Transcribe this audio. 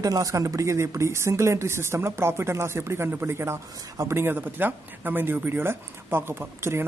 And loss கண்டுபிடிக்கிறது எப்படி, single entry சிஸ்டமில் profit and loss எப்படி கண்டுபிடிக்கலாம் அப்படிங்கிறத பற்றி தான் நம்ம இந்த வீடியோவில் பார்க்க போகிறோம். சரிங்களா?